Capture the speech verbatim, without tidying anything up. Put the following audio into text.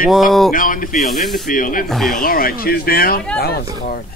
Whoa. Now in the field, in the field, in the field. All right, choose down. That one's hard.